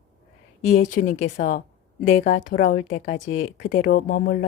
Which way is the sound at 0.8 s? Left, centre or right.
Left.